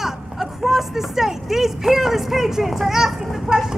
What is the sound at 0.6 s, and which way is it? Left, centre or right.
A child's voice, centre.